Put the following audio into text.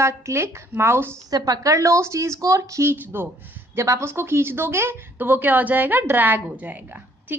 Click, mouse से पकड़ लो उस चीज को और खींच दो। जब आप उसको खींच दोगे तो वो क्या हो जाएगा, ड्रैग हो जाएगा, ठीक।